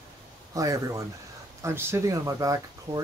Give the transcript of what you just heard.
Hi everyone. I'm sitting on my back porch.